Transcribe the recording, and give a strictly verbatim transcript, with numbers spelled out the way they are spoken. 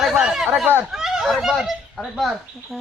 আরেকবার, আরেকবার, আরেকবার, আরেকবার।